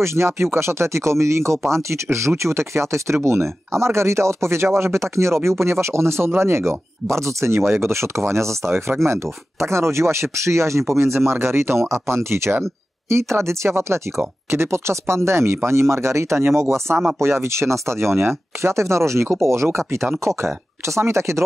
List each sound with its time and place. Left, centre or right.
0.0 s speech: right